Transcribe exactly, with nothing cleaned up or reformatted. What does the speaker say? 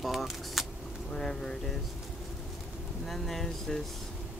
Box, whatever it is. And then there's this.